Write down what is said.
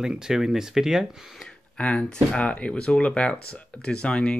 Link to in this video, and it was all about designing.